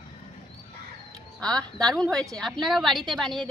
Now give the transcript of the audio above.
আহ, দারুণ হয়েছে। আপনারাও বাড়িতে বানিয়ে।